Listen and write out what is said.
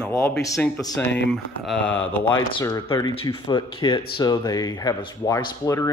They'll all be synced the same. The lights are a 32-foot kit, so they have a Y splitter